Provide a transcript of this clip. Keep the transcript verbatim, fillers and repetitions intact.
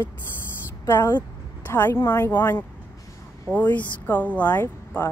It's about time I want always go live, but.